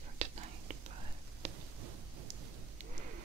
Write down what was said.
For tonight, but.